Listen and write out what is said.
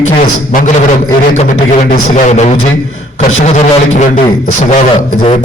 KS Mangalapuram area കമ്മിറ്റിക്ക് വേണ്ടി സഖാവ് ലൗജി, കർഷക തൊഴിലാളിക്ക് വേണ്ടി സഖാവ്.